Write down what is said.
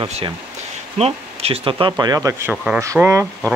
Совсем. Но чистота, порядок, все хорошо.